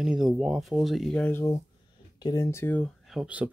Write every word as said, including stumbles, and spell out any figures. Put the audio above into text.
Any of the waffles that you guys will get into help support.